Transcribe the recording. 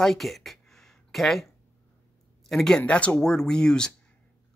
Psychic, okay? And again, that's a word we use.